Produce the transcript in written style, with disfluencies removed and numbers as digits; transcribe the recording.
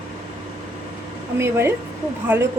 আমি এবারে খুব ভালো।